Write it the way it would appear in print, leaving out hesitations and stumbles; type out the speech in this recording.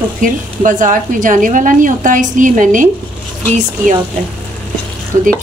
तो फिर बाज़ार कोई जाने वाला नहीं होता, इसलिए मैंने फ्रीज़ किया होता है। तो देखिए।